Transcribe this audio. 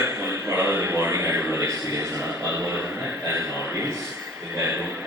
വളരെ റിവാർഡിംഗ് ആയിട്ടുള്ള ഒരു എക്സ്പീരിയൻസ് ആണ്. അതുപോലെ തന്നെ as an audience ഇതിന്റെ ഏറ്റവും.